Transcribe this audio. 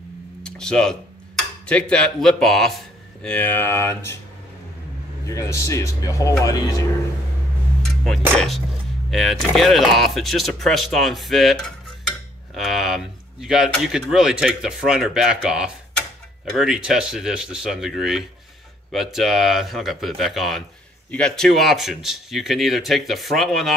So take that lip off and you're going to see it's going to be a whole lot easier. Point in case. And to get it off, it's just a pressed on fit. You could really take the front or back off. I've already tested this to some degree, but I'm gonna put it back on. You got two options. You can either take the front one